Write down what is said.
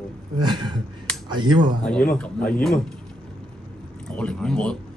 危險啊嘛！危險啊！危險啊！我寧願我。